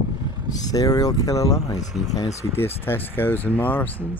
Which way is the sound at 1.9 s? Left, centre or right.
Centre.